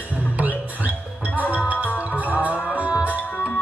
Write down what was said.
เอาละ